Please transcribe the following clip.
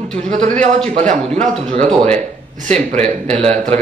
Ultimo giocatore di oggi, parliamo di un altro giocatore sempre nel, tra